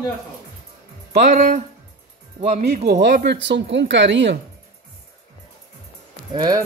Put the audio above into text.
Para o amigo Robertson com carinho. É,